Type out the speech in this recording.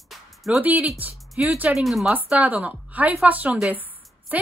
ロディ・リッチ featuring マスタードの High Fashion です。